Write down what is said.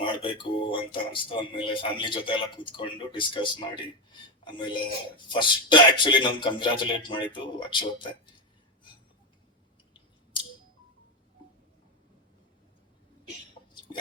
ಮಾಡಬೇಕು ಅಂತ ಅನಿಸ್ತು. ಆಮೇಲೆ ಫ್ಯಾಮಿಲಿ ಜೊತೆ ಎಲ್ಲ ಕೂತ್ಕೊಂಡು ಡಿಸ್ಕಸ್ ಮಾಡಿ, ಆಮೇಲೆ ಫಸ್ಟ್ ಆಕ್ಚುಲಿ ನಮ್ಗೆ ಕಂಗ್ರ್ಯಾಚುಲೇಟ್ ಮಾಡಿದ್ದು ಅಶ್ವತ್ಥೆ.